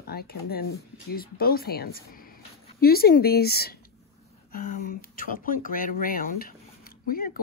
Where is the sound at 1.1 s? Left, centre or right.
Left.